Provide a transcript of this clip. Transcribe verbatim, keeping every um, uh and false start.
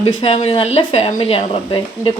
Family നല്ല ഫാമിലിയാണ് റബ്ബേ. എന്റെ.